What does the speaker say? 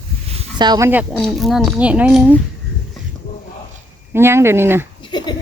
เสามันอยากอันนั่นแยะน้อยนึงมันยังเดี๋ยวนี้นะ